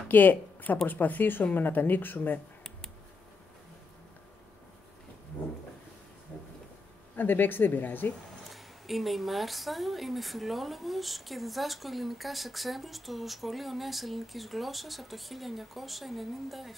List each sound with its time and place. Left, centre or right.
0.1 s speech: left
7.2 s speech: left
8.5 s speech: centre